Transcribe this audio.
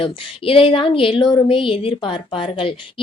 இதைதான் எல்லோருமே எதிர்பார்ப்பார்கள்.